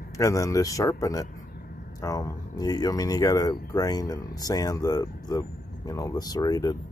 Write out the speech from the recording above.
And then just sharpen it. I mean, you got to grind and sand the serrated.